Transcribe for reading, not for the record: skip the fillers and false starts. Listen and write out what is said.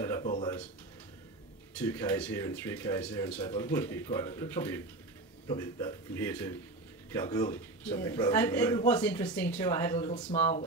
Up all those 2Ks here and 3Ks there and so forth. It would be quite probably about from here to Kalgoorlie, something. Yes. It was interesting too. I had a little smile.